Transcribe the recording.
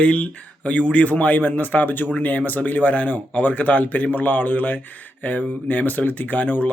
UDFുമായി ബന്ധം സ്ഥാപിച്ചുകൊണ്ട് നിയമസഭയിൽ വരാനോ അവർക്ക് താല്പര്യമുള്ള ആളുകളെ നിയമസഭയിൽ എത്തിക്കാനോ ഉള്ള.